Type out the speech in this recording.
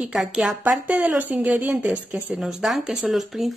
Que aparte de los ingredientes que se nos dan, que son los principales,